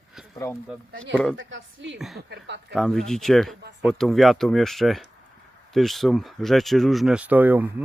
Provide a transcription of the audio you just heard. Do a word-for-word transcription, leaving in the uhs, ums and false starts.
Prądem. To nie, to taka slim herbatka. Tam widzicie, pod tą wiatą jeszcze też są rzeczy różne stoją.